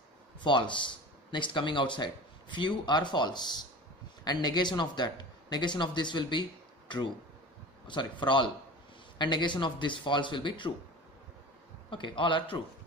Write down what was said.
false. Next coming outside, few are false, and negation of that, negation of this will be true, sorry, for all, and negation of this false will be true. Okay, all are true.